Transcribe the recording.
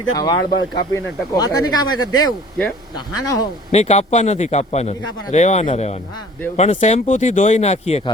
આ વાળ બાળ કાપીને ટકો કરે. માતાની કામ છે દેવ. કેમ? હા, ના હો. નહીં, કાપવા નથી, કાપવા નથી, રેવાના રેવાના. હા. દેવ. પણ શેમ્પુ થી ધોઈ નાખીએ ખાલી.